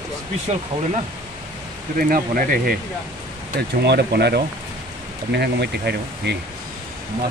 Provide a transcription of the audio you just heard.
Special khabole na. Etu ena banai de he. Te chunga te banai do. Apni khan ke moi dikhai dibo. He. Mas.